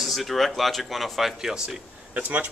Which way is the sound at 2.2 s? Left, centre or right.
Right.